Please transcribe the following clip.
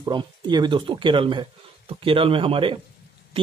ये भी दोस्तों केरल में है। तो केरल में हमारे।